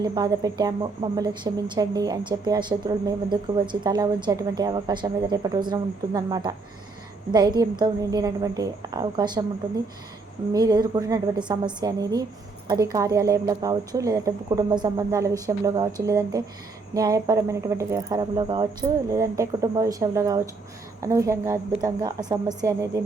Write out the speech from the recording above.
బాధ పెట్టాము, మమ్మల్ని క్షమించండి అని చెప్పి ఆ శత్రువులు మీ ముందుకు వచ్చి తల వంచేటువంటి అవకాశం అయితే రేపటి రోజున ఉంటుందన్నమాట. ధైర్యంతో నిండినటువంటి అవకాశం ఉంటుంది. మీరు ఎదుర్కొంటున్నటువంటి సమస్య అనేది అది కార్యాలయంలో కావచ్చు, లేదంటే కుటుంబ సంబంధాల విషయంలో కావచ్చు, లేదంటే న్యాయపరమైనటువంటి వ్యవహారంలో కావచ్చు, లేదంటే కుటుంబ విషయంలో కావచ్చు, అనూహ్యంగా అద్భుతంగా ఆ సమస్య అనేది.